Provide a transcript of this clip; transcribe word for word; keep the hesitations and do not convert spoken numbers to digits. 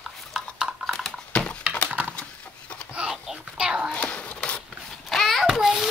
I want.